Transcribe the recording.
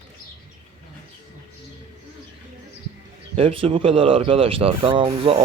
Hepsi bu kadar arkadaşlar. Kanalımıza